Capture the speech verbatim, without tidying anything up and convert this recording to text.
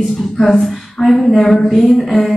Because I've never been and.